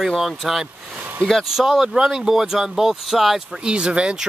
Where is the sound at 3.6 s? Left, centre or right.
Centre.